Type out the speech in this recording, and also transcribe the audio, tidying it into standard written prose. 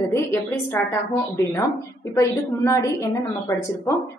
எப்படி ஸ்டார்ட் ஆகும் அப்படின்னா, இப்போ இதுக்கு முன்னாடி என்ன நம்ம படிச்சிருப்போம்?